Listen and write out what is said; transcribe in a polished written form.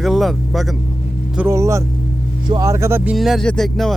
Bakın trollar. Şu arkada binlerce tekne var.